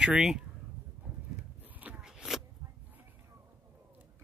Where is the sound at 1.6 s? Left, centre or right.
Right.